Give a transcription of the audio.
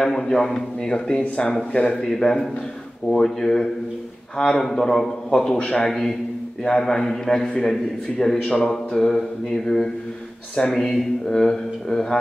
Elmondjam még a tényszámok keretében, hogy 3 darab hatósági járványügyi megfigyelés alatt lévő személy.